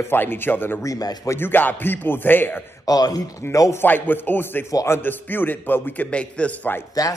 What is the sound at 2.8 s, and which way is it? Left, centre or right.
Speech, left.